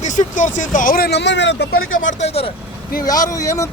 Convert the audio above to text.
Receipt ತೋರಿಸಿ ಅಂತ ಅವರೇ ನಮ್ಮ ಮೇಲೆ ದಬ್ಬಾಳಿಕೆ ಮಾಡ್ತಾ ಇದ್ದಾರೆ. ನೀವು ಯಾರು ಏನು ಅಂತ.